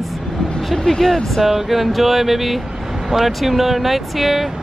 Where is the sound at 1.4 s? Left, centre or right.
Centre.